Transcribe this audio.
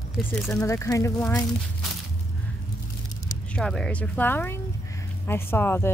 This is another kind of lime. Strawberries are flowering. I saw